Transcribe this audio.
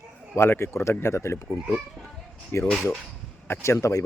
వాళ్ళకి కృతజ్ఞత తెలుపుకుంటూ ఈరోజు అత్యంత వైభవ.